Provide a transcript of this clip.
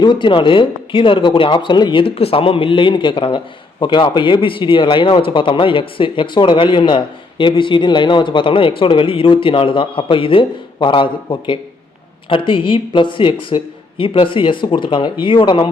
24 கீழே இருக்கக்கூடிய ஆப்ஷனில் எதுக்கு சமம் இல்லைன்னு கேட்குறாங்க. ஓகேவா? அப்போ ஏபிசிடி லைனாக வச்சு பார்த்தோம்னா எக்ஸோட வேல்யூ என்ன? ஏபிசிடின்னு லைனாக வச்சு பார்த்தோம்னா எக்ஸோட வேல்யூ 24 தான். அப்போ இது வராது. ஓகே, அடுத்து E plus X, E plus S கொடுத்துருக்காங்க. ஈயோட நம்பர்.